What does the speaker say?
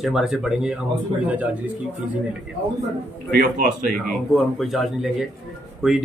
हमारे से पढ़ेंगे, हम उनको वीज़ा चार्जेस की फीस ही नहीं लेंगे। Free of cost रहेगी। उनको हम कोई चार्ज नहीं लेंगे, कोई।